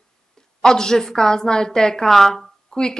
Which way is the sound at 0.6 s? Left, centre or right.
Centre.